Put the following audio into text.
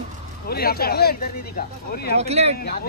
और यहाँ पे इधर नहीं दिखा। चॉकलेट।